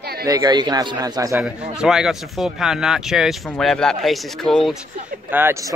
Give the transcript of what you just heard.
There you go, you can have some hand sanitizer. So I got some £4 nachos from whatever that place is called. Just